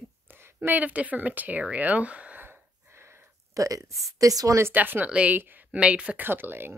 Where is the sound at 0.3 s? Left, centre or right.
Right.